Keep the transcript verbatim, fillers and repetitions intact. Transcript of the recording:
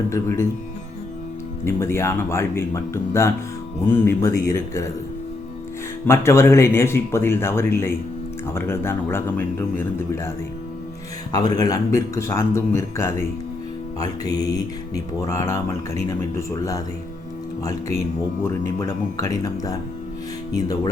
சென்று விடு. நிம்மதியான வாழ்வில் மட்டும்தான் உன் நிம்மதி இருக்கிறது. மற்றவர்களை நேசிப்பதில் தவறில்லை. அவர்கள்தான் உலகம் என்றும் இருந்து விடாதே. அவர்கள் அன்பிற்கு சார்ந்தும் இருக்காதே. வாழ்க்கையை நீ போராடாமல் கடினம் என்று சொல்லாதே. வாழ்க்கையின் ஒவ்வொரு நிமிடமும் கடினம்தான். இந்த உலக.